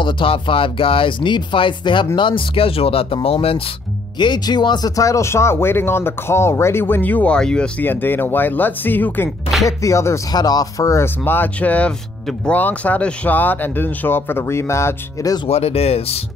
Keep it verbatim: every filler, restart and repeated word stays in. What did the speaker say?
The top five guys need fights. They have none scheduled at the moment. Gaethje wants a title shot, waiting on the call. Ready when you are, U F C and Dana White. Let's see who can kick the other's head off first. Makhachev, Do Bronx had a shot and didn't show up for the rematch. It is what it is.